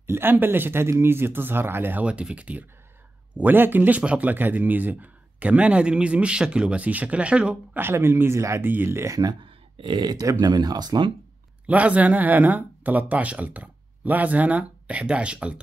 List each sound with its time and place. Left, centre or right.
0.0 s speech: right
2.0 s speech: centre
7.7 s speech: right
8.6 s speech: right
9.1 s speech: right
9.9 s speech: right
11.6 s speech: right